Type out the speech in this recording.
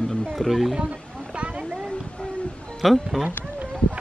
តន្ត្រីហ៎។